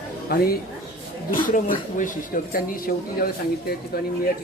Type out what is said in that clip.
आणि दुसरं मग वैशिष्ट्य त्यांनी शेवटी ज्यावेळेस सांगितलं, त्या ठिकाणी मी या.